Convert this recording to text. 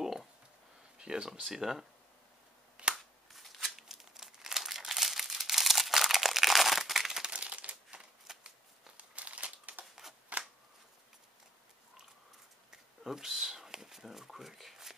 Cool. If you guys want to see that. Oops, get that real quick.